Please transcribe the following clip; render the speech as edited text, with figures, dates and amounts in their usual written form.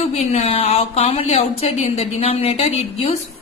In commonly outside in the denominator, it gives.